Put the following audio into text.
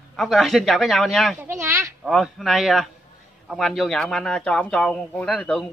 Ok, xin chào cả nhà mình nha. Chào cả nhà. Rồi, hôm nay ông anh vô nhà ông anh cho ông cho con cá tượng.